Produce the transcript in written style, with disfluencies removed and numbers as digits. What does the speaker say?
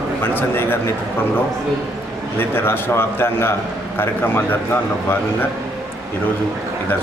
బండి సంజయ్ గారి నేతృత్వంలో ఏదైతే రాష్ట్ర వ్యాప్తంగా కార్యక్రమాలు జరుగుతుందో అందులో భాగంగా ఈరోజు ఇక్కడ.